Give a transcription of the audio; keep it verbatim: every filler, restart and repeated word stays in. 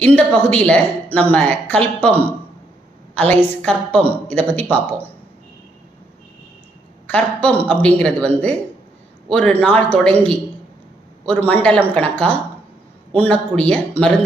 இந்த பகுதியில் நம்ம கல்பம் அலைஸ் கற்பம் இதை பற்றி பார்ப்போம். கற்பம் அப்படிங்கிறது வந்து ஒரு நாள் தொடங்கி ஒரு மண்டலம் கணக்காக உண்ணக்கூடிய மருந்து.